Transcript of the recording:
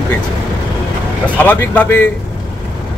পেয়েছে। স্বাভাবিকভাবে।